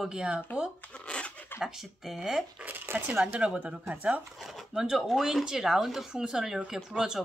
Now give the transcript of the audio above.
고기하고 낚싯대 같이 만들어 보도록 하죠. 먼저 5인치 라운드 풍선을 이렇게 불어줘.